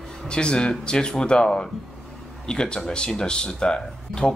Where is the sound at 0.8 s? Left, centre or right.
Centre.